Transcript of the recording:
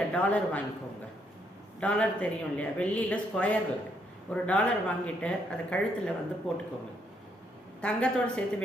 Dollar வாங்கிக்கோங்க. Dollar தெரியும் இல்லையா? வெள்ளியில் ஸ்கொயரில் ஒரு டாலர் வாங்கிட்டு அதை கழுத்தில் வந்து போட்டுக்கோங்க. தங்கத்தோடு சேர்த்து.